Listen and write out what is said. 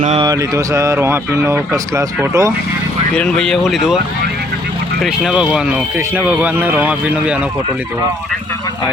લીધો છે રોમાપીરનો first class photo. કિરણભાઈએ શું લીધું? કૃષ્ણ ભગવાનનો રોમાપીરનો બી આનો ફોટો લીધો.